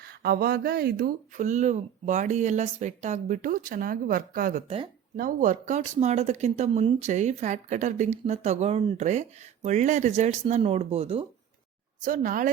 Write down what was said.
ಆವಾಗ ಇದು full body ಎಲ್ಲ ಸ್ವೆಟ್ ಆಗಿಬಿಟ್ಟು ಚೆನ್ನಾಗಿ ವರ್ಕ್ ಆಗುತ್ತೆ. ನಾವು ವರ್ಕೌಟ್ಸ್ ಮಾಡೋದಕ್ಕಿಂತ ಮುಂಚೆ ಈ ಫ್ಯಾಟ್ ಕಟರ್ ಡ್ರಿಂಕ್ನ ತಗೊಂಡ್ರೆ ಒಳ್ಳೆ ರಿಸಲ್ಟ್ಸ್ನ ನೋಡ್ಬೋದು. ಸೊ ನಾಳೆ.